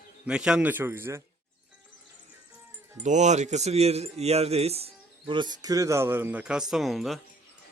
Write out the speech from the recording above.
Mekan da çok güzel. Doğa harikası bir yerdeyiz. Burası Küre Dağları'nda, Kastamonu'da.